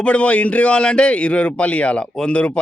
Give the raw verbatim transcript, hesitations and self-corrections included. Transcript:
ఇప్పుడు ఎంట్రీ కావాలంటే ఇరవై రూపాయలు ఇవ్వాలి, వంద రూపాయలు.